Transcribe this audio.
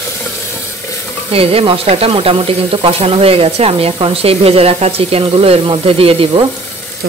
এই যে মশলাটা মোটামুটি কিন্তু কষানো হয়ে গেছে। আমি এখন সেই ভেজে রাখা চিকেনগুলো এর মধ্যে দিয়ে দিব। তো